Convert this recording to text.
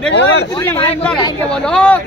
वो लोग।